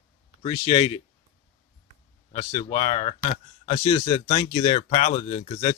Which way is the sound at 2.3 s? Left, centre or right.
Left.